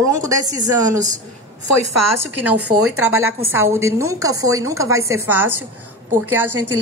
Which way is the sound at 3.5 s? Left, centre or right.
Centre.